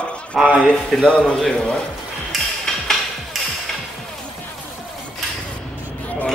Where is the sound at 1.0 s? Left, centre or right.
Centre.